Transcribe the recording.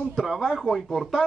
Un trabajo importante.